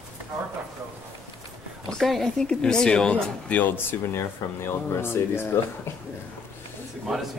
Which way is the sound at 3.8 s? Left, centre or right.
Left.